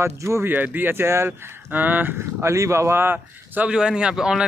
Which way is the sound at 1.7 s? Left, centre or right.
Right.